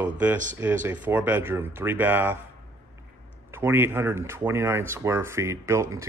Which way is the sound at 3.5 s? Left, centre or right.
Centre.